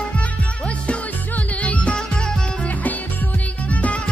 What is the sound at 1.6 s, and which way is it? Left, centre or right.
Music, left.